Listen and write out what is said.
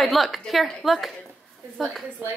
Look, here, look. Look.